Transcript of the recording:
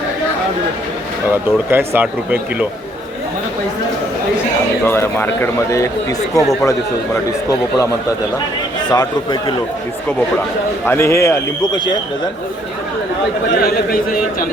बघा, दोडका आहे 60 रुपये किलो. आणि बघा, मार्केटमध्ये एक डिस्को भोपळा दिसतो तुम्हाला. डिस्को भोपळा म्हणतात त्याला. 60 रुपये किलो डिस्को भोपळा. आणि हे लिंबू कसे आहे डझन?